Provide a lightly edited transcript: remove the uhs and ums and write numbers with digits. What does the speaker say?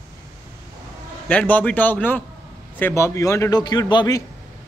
Let Bobby talk, no? Say, Bobby, you want to do cute Bobby?